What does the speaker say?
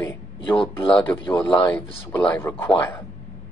Your blood of your lives will I require.